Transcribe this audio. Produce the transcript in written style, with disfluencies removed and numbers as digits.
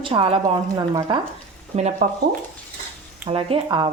చాలా బాగుంటుంది అనమాట. మినపప్పు అలాగే ఆవాలు.